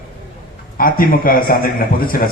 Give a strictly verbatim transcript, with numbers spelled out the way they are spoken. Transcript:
அதிமுக சார்ந்திருக்கின்ற பொதுச் செயலர்.